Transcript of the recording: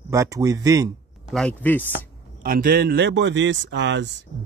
but within, like this. And then label this as